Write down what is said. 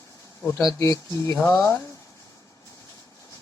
ওটা দিয়ে কী হয়?